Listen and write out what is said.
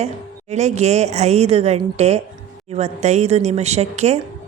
ಬೆಳಗ್ಗೆ 5 ಗಂಟೆ 55 ನಿಮಿಷಕ್ಕೆ.